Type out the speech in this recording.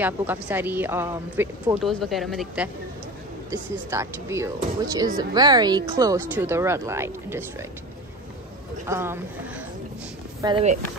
आपको काफ़ी सारी फ़ोटोज़ वगैरह में दिखता है। This is that view, which is very close to the red light district. By the way,